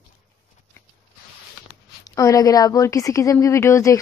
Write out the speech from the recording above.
और अगर आप और किसी किस्म की वीडियोस देख।